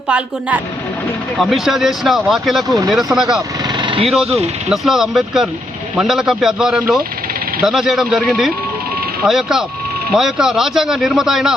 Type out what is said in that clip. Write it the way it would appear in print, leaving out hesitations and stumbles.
పాల్గొన్నారు. అమిత్ షా చేసిన వ్యాఖ్యలకు నిరసనగా ఈరోజు నస్లాబాద్ అంబేద్కర్ మండల కమిటీ ఆధ్వర్యంలో ధర్నా చేయడం జరిగింది. మా యొక్క రాజ్యాంగ నిర్మాత అయిన